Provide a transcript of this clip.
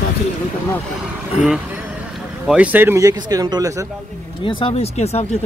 हिसाब से लेवल करना होता है। और इस साइड में ये किसके कंट्रोल है सर? ये सब इसके हिसाब से।